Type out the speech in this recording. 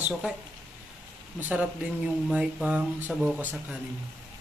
Suki. Masarap din yung may pang sabaw ka sa kanin.